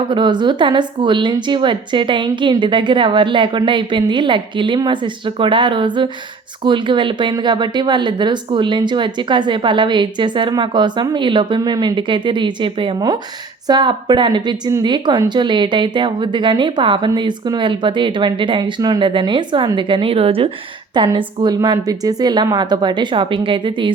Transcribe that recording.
ఒకరోజు తన స్కూల్ నుంచి వచ్చే టైంకి ఇంటి దగ్గర ఎవరు లేకుండా అయిపోయింది. లక్కీలీ మా సిస్టర్ కూడా ఆ రోజు స్కూల్కి వెళ్ళిపోయింది కాబట్టి వాళ్ళిద్దరూ స్కూల్ నుంచి వచ్చి కాసేపు అలా వెయిట్ చేశారు మా కోసం. ఈలోపు మేము ఇంటికైతే రీచ్ అయిపోయాము. సో అప్పుడు అనిపించింది కొంచెం లేట్ అయితే అవ్వుద్ది కానీ పాపని తీసుకుని వెళ్ళిపోతే ఎటువంటి టెన్షన్ ఉండదని. సో అందుకని ఈరోజు తన్ని స్కూల్ మానిపించేసి ఇలా మాతో పాటే షాపింగ్కి అయితే.